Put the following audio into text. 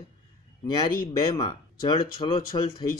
ન્યારી 2માં જળ છલોછલ થઈ.